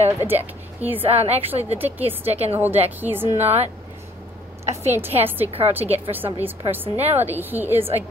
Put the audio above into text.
Of a dick. He's actually the dickiest dick in the whole deck. He's not a fantastic card to get for somebody's personality. He is a